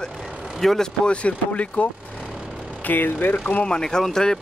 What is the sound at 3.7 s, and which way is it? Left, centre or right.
Speech, centre.